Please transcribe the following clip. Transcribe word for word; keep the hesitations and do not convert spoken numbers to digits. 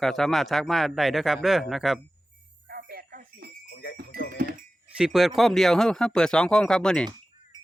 ก็สามารถทักมาได้เด้อครับเด้อนะครับ เก้าแปดเก้าสี่ ของยายของเจ้าแม่ สิเปิดโคมเดียวเฮ้ยเปิดสองโคมครับมื้อนี้